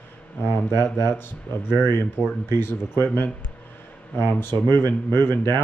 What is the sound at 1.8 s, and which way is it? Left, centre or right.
Speech, left.